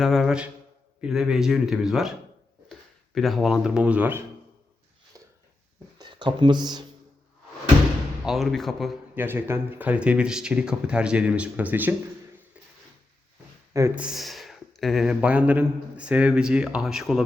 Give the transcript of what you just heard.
Var. Bir de WC ünitemiz var. Bir de havalandırmamız var. Evet, kapımız ağır bir kapı. Gerçekten kaliteli bir çelik kapı tercih edilmiş burası için. Evet. Bayanların sevebileceği, aşık olabileceği.